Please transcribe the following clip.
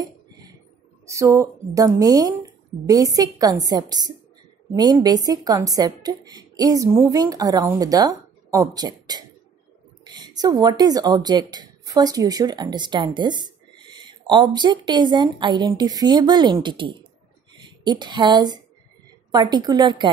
So the main basic concept is moving around the object. So what is object? First you should understand this. Object is an identifiable entity. It has particular